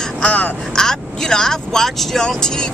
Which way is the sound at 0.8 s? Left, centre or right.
Centre.